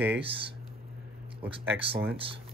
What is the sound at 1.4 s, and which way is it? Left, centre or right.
Speech, centre.